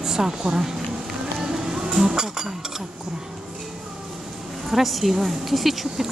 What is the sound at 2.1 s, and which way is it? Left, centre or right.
Speech, right.